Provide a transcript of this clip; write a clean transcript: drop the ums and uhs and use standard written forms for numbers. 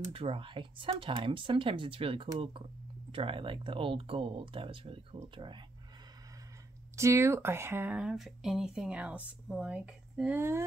Dry. Sometimes it's really cool dry, like the old gold. That was really cool dry. Do I have anything else like this?